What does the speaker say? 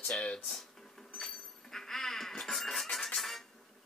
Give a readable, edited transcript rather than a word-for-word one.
Toads.